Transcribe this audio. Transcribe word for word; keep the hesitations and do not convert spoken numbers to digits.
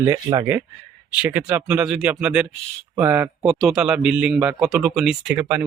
লাগে। সেক্ষেত্রে আপনারা যদি আপনাদের কততলা বিল্ডিং বা কতটুকু নিচ থেকে পানি।